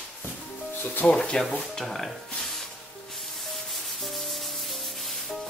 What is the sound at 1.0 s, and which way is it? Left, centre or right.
Speech, left.